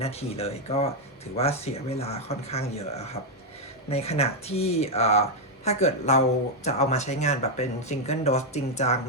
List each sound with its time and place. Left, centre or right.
0.0 s speech: centre